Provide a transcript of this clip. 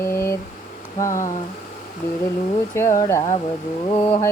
માં બેડલું ચડાવજો.